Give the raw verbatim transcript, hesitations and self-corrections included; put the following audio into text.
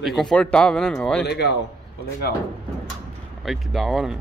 E confortável, né, meu? Olha. Ficou legal, ficou legal. Olha que da hora, meu.